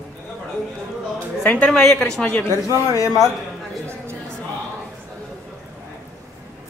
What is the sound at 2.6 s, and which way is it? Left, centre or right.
Speech, left.